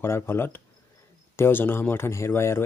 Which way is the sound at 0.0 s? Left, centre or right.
Left.